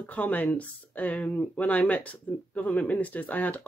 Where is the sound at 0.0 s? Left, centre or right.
Left.